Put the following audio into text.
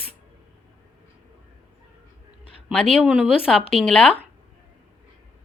மதிய உணவு சாப்பிட்டீங்களா?